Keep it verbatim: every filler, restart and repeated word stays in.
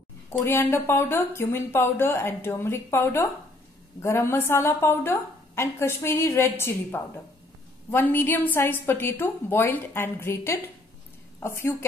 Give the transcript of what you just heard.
coriander powder, cumin powder and turmeric powder, garam masala powder and Kashmiri red chili powder. One medium sized potato boiled and grated, a few